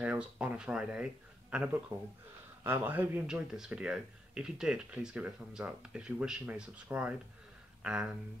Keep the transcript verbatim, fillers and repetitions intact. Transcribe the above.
Tales on a Friday and a book haul. Um, I hope you enjoyed this video. If you did, please give it a thumbs up. If you wish, you may subscribe, and